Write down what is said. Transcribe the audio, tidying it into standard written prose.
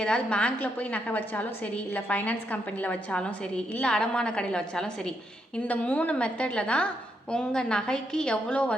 ஏதாவது பேங்க்கில் போய் நகை வச்சாலும் சரி, இல்லை ஃபைனான்ஸ் கம்பெனியில் வச்சாலும் சரி, இல்லை அடமான கடையில் வச்சாலும் சரி, இந்த 3 மெத்தடில் தான் உங்கள் நகைக்கு எவ்வளோ.